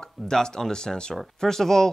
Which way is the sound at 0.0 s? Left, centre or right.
Centre.